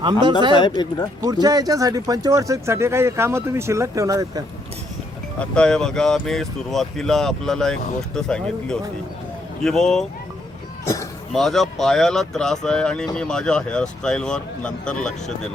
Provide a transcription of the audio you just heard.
आमदार साहेब, एक मिनिट. पुढच्या याच्यासाठी पंचवार्षिकसाठी काही कामं तुम्ही शिल्लक ठेवणार आहेत का? आता हे बघा, मी सुरुवातीला आपल्याला एक गोष्ट सांगितली होती की माझ्या पायाला त्रास आहे आणि मी माझ्या हेअरस्टाईलवर नंतर लक्ष देणार.